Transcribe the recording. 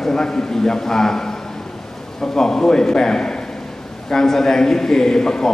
ชรกิติยาภา ประกอบด้วยแบบ การแสดงลิเกประกอบ